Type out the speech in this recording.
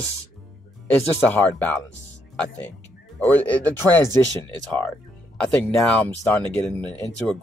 It's just a hard balance, I think. Or the transition is hard. I think now I'm starting to get into a